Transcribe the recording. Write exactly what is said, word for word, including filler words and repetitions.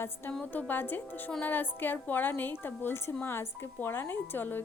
পাঁচটা মতো বাজে। তো সোনার আজকে আর পড়া নেই, তা বলছে মা আজকে পড়া নেই, চলো।